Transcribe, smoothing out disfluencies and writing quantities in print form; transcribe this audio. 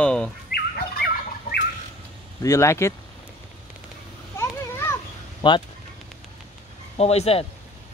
Do you like it? What? Oh, what is that?